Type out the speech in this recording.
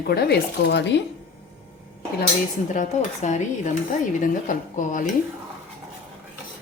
కూడా వేసుకోవాలి. ఇలా వేసిన తర్వాత ఒకసారి ఇదంతా ఈ విధంగా కలుపుకోవాలి.